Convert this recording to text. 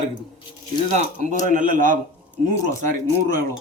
இருக்குது. இதுதான் 50 ரூபா நல்ல லாபம். 100 ரூபா, சாரி 100 ரூபா எவ்வளோ.